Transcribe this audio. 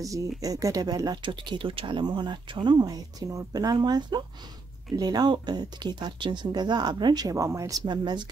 እዚህ ገደብ ያላቸው ትኬቶች አለመሆናቸውንም ማየት ይኖርብናል ማለት ነው። ሌላው ትኬታችን ስንገዛ አብረን ሼባ ማይልስ መመዝገብ።